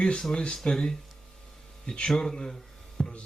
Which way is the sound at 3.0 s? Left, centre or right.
Left.